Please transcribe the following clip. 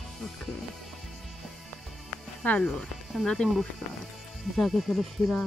Ok. Allora, andate in imboscata. Mi sa che se le uscirà.